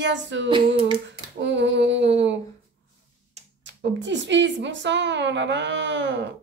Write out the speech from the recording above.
Au petit Suisse, bon sang, là là.